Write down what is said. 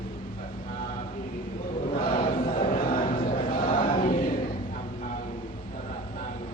คัจฉามิ Buddhaṃ saraṇaṃ gacchāmi. Dhammaṃ saraṇaṃ